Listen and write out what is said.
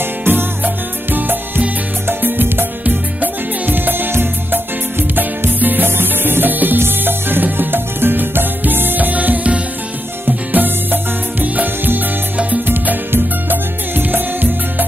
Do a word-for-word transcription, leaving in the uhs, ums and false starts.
Ámame, ámame, ámame, ámame, ámame, ámame.